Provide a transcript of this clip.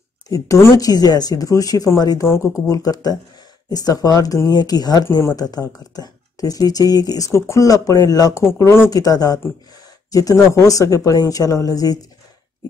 ये दोनों चीज़ें ऐसी, दुरूद शरीफ हमारी दुआओं को कबूल करता है, इस्तिग़फ़ार दुनिया की हर नेमत अता करता है। तो इसलिए चाहिए कि इसको खुला पढ़ें, लाखों करोड़ों की तादाद में जितना हो सके पढ़ें इंशाअल्लाह अज़ीज़।